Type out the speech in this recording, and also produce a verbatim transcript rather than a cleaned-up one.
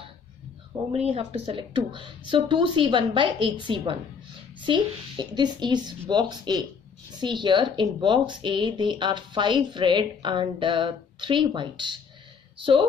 How many you have to select? two. So two C one by eight C one. See, this is box A. See here in box A they are five red and uh, three white. So